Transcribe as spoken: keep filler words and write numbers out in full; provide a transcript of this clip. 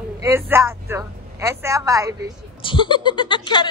Exato. Essa é a vibe. Cara.